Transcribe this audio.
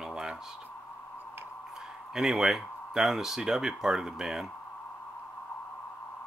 To last. Anyway, down the CW part of the band.